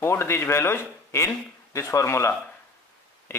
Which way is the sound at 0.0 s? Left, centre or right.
Left.